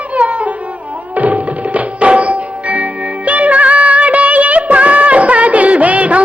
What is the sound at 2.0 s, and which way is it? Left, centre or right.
Music, right.